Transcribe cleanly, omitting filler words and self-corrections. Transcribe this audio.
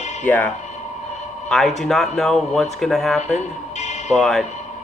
Yeah, I do not know what's gonna happen, but